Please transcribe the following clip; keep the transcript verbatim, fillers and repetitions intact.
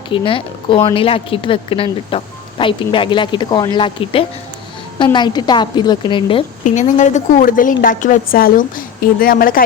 കോണിലാക്കിയിട്ട് വെക്കുന്നുണ്ട് കേട്ടോ. പൈപ്പിംഗ് ബാഗിലാക്കിയിട്ട് കോണിലാക്കിയിട്ട് നന്നായിട്ട് ടാപ്പ് ചെയ്ത് വെക്കുന്നുണ്ട്. പിന്നെ നിങ്ങളിത് കൂടുതൽ ഉണ്ടാക്കി വെച്ചാലും ഇത് നമ്മൾ.